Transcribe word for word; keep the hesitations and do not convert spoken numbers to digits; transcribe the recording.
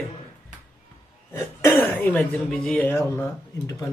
ఈ మధ్యన బిజీగా ఉన్నా ఇంటి పని.